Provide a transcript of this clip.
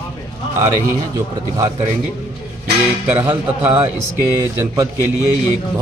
आ रही हैं जो प्रतिभाग करेंगे। ये करहल तथा इसके जनपद के लिए ये एक।